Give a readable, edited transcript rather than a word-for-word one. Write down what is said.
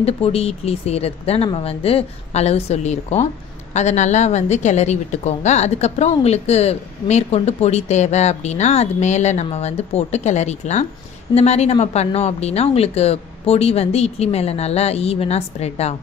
2 பொடி இட்லி செய்கிறதுக்கு தான் நம்ம வந்து அளவு சொல்லியிருக்கோம். அதை நல்லா வந்து கிளறி விட்டுக்கோங்க. அதுக்கப்புறம் உங்களுக்கு மேற்கொண்டு பொடி தேவை அப்படின்னா அது மேலே நம்ம வந்து போட்டு கிளறிக்கலாம். இந்த மாதிரி நம்ம பண்ணோம் அப்படின்னா உங்களுக்கு பொடி வந்து இட்லி மேலே நல்லா ஈவனாக ஸ்ப்ரெட் ஆகும்.